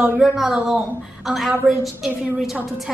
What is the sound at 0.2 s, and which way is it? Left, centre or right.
A woman's voice, centre.